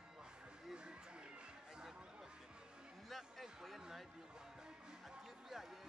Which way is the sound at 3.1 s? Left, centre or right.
Centre.